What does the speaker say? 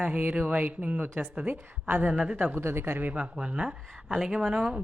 Hair whitening వచ్చేస్తుంది, అది అన్నది తగ్గుతుంది కరివేపాకు వలన. అలాగే మనం